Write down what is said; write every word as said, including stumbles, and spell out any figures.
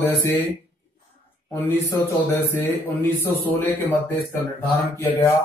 से उन्नीस सौ चौदह से उन्नीस सौ सोलह के मध्य इसका निर्धारण किया गया।